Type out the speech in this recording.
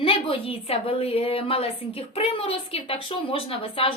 Не боїться малесеньких приморозків, так що можна висаджувати.